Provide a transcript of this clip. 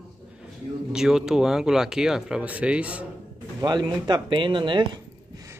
De outro ângulo aqui, ó, pra vocês. Vale muito a pena, né?